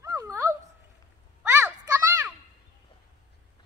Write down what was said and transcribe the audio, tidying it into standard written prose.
Come on, Rose. Rose, come on.